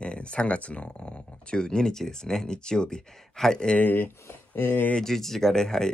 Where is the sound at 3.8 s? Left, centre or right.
Left.